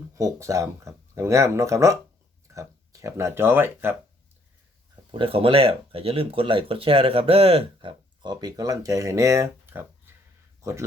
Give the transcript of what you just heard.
63 ครับงามๆเนาะครับเนาะครับแคปหน้าจอไว้ครับ ครับผู้ใดเข้ามาแล้วก็อย่าลืมกดไลค์กดแชร์ด้วยครับเด้อครับขอเป็นกำลังใจให้แน่ครับ กด